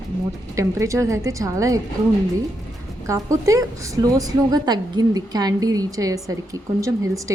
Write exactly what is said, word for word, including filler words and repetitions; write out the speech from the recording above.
Temperatures అయితే చాలా ఎక్కువ ఉంది. కాకపోతే స్లో స్లోగా తగ్గింది క్యాండీ రీచ్ అయ్యేసరికి. కొంచెం హిల్.